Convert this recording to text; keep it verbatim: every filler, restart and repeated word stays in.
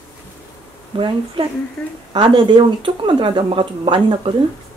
모양이 flat. 안에 내용이 조금만 들어갔는데 엄마가 좀 많이 넣었거든?